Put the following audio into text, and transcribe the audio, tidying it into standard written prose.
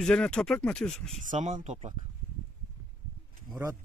Üzerine toprak mı atıyorsunuz? Saman toprak. Murat.